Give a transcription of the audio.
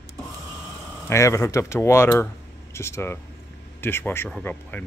I have it hooked up to water, just a dishwasher hookup line.